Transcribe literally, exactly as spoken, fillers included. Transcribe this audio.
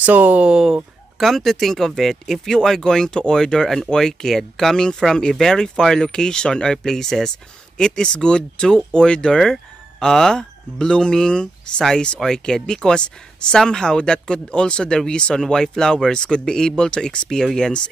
So, come to think of it, if you are going to order an orchid coming from a very far location or places, it is good to order a blooming size orchid because somehow that could also the reason why flowers could be able to experience.